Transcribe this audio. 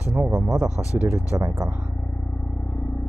ちの方がまだ走れるんじゃないかな。